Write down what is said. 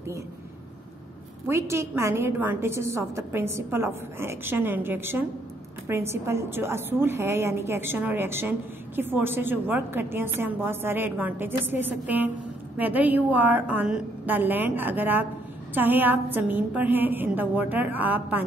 हैं। We take many advantages of the principle of action and reaction. Principle जो असूल है, यानी कि एक्शन और रिएक्शन की फोर्सेस जो वर्क करती हैं, उससे हम बहुत सारे एडवांटेजेस ले सकते हैं। Whether you are on the land, अगर आप चाहे आप ज़मीन पर हैं, इन the water, आप पानी।